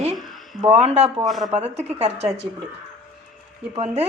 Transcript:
போண்டா போடுற பதத்துக்கு கரைச்சாச்சு இப்படி. இப்போ வந்து.